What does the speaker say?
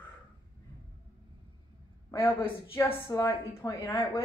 My elbows are just slightly pointing outwards.